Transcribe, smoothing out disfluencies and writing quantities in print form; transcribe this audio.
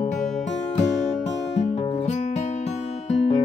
(no speech)